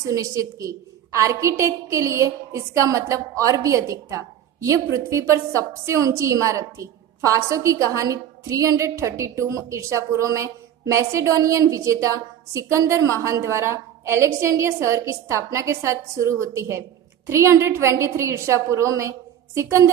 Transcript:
सुनिश्चित की। आर्किटेक्ट के लिए इसका मतलब और भी अधिक था। यह पृथ्वी पर सबसे ऊंची इमारत थी। फासो की कहानी 332 ईसा पूर्व में मैसेडोनियन विजेता सिकंदर महान द्वारा अलेक्जेंड्रिया शहर की स्थापना के साथ शुरू होती है। 323 ईसा पूर्व में सिकंदर।